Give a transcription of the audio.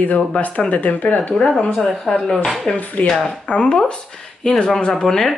Bastante temperatura, vamos a dejarlos enfriar ambos y nos vamos a poner.